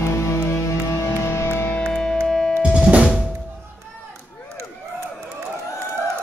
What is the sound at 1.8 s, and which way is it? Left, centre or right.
Music, centre.